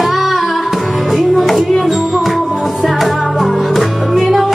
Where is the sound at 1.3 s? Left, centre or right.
Centre.